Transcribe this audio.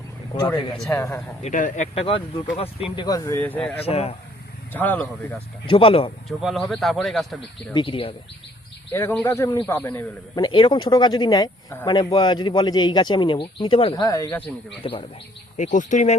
জোরের গাছ, হ্যাঁ হ্যাঁ হ্যাঁ। এটা একটা গাছ, দুটো গাছ, তিনটে গাছ বেরিয়েছে। এখনো ঝাড়ালো হবে গাছটা, ঝোপালো হবে, ঝোপালো হবে, তারপরে গাছটা বিক্রি হবে। বিক্রি হবে। এরকম গাছ এমনি পাবেন এভেলেবেল। মানে এরকম ছোট গাছ যদি নেয়, মানে যদি বলে যে এই গাছে আমি নেবো, নিতে পারবে? হ্যাঁ, এই গাছে নিতে পারবে। নিতে পারবে। এই কস্তুরি।